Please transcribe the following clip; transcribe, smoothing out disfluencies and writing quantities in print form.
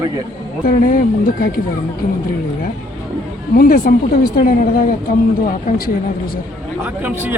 ವಿಸ್ತರಣೆ ಮುಂದಕ್ಕೆ ಹಾಕಿದ್ದಾರೆ ಮುಖ್ಯಮಂತ್ರಿಗಳೀಗ. ಮುಂದೆ ಸಂಪುಟ ವಿಸ್ತರಣೆ ನಡೆದಾಗ ತಮ್ಮದು ಆಕಾಂಕ್ಷೆ ಏನಾದರೂ ಸರ್? ಆಕಾಂಕ್ಷಿ.